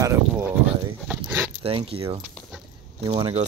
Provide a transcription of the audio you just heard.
Attaboy. Thank you. You want to go